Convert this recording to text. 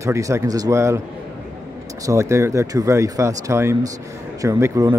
30 seconds as well. So like they're two very fast times. You know, Mick will run a